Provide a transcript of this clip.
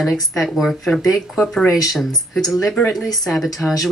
That work for big corporations who deliberately sabotage.